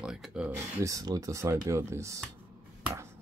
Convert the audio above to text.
Like this little side build is.